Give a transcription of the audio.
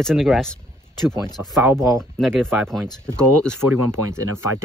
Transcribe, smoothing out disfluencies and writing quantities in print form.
It's in the grass, 2 points. A foul ball, -5 points. The goal is 41 points, and if I